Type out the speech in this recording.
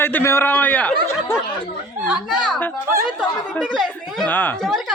అయితే మేము రామయ్యా. అన్న, ఉదయం 9ంటికి లేచి చివరికి.